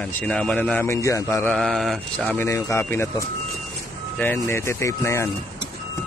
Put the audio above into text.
Sinama na namin dyan para sa amin na yung copy na to. Then, tape na yan.